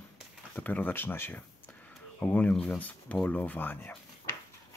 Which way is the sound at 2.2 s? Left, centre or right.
Left.